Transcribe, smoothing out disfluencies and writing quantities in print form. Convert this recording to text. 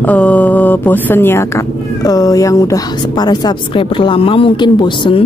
bosen ya kak. Yang udah para subscriber lama mungkin bosen.